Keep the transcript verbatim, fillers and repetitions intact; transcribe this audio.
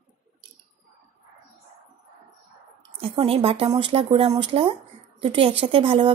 এখন এই বাটা মশলা, গুঁড়া মশলা দুটো একসাথে ভালোভাবে।